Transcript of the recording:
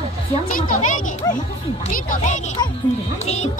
진또배기, 진또배기, 진또.